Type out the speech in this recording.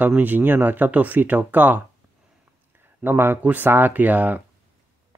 Tau me ntsis nyiaj no coj tuaj fij rau koj. No mas kuv xav tias.